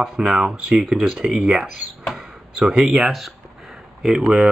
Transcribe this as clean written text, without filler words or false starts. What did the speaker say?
Off now, so you can just hit yes. So hit yes, it will.